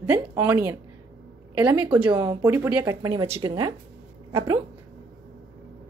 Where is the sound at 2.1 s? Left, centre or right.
Centre.